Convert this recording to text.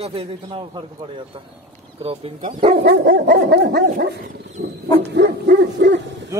फिर इतना फर्क पड़ जाता क्रॉपिंग का। जो।